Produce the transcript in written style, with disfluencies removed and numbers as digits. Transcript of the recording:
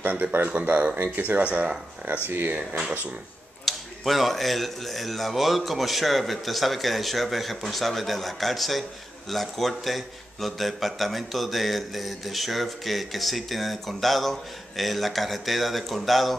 Para el condado. ¿En qué se basa así en resumen? Bueno, el labor como sheriff, usted sabe que el sheriff es responsable de la cárcel, la corte, los departamentos de sheriff que existen en el condado, la carretera del condado.